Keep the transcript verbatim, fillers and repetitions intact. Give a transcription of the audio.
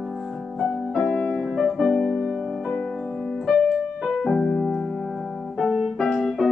(no speech)